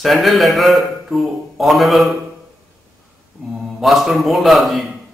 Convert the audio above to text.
Send a letter to Honorable Master Mohan Lal ji.